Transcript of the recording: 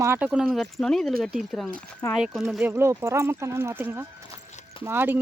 மாட்டை கொண்டு வந்து கட்டினோன்னே இதில் கட்டியிருக்கிறாங்க. நாயை கொண்டு வந்து எவ்வளோ பொறாமத்தனம்னு பார்த்தீங்களா? மாடு.